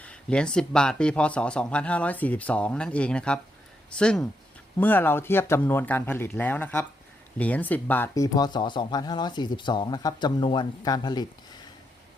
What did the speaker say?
เหรียญ10 บาทปีพศ 2542 นั่นเองนะครับ ซึ่งเมื่อเราเทียบจำนวนการผลิตแล้วนะครับ เหรียญ10 บาทปีพศ 2542 นะครับจำนวนการผลิต